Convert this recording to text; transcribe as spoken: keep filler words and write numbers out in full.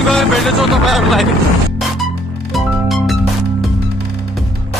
गएर भेट्नेछौँ तपाईँहरूलाई।